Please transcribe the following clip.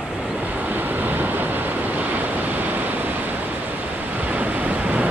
(no speech)